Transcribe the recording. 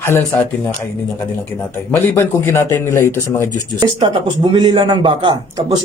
Halal sa atin na kainin yung kanilang kinatay. Maliban kung kinatay nila ito sa mga Diyos-Diyos. Fiesta, tapos bumili lang ng baka. Tapos